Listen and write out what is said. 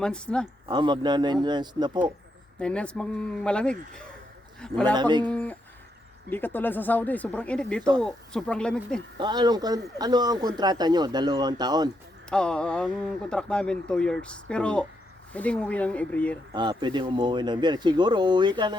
Months na. Ah, magna 9 months na po. 9 months mang malamig. Wala Malamig. pang, di katulad sa Saudi, sobrang init dito, sobrang lamig din. Ah, ano ang kontrata nyo? 2 taon. Oo, ang contract namin 2 years. Pero pwedeng umuwi ng every year. Ah, pwedeng umuwi ng beer. Siguro uuwi ka na.